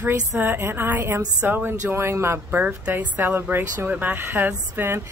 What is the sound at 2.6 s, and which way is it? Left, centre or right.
Speech, centre.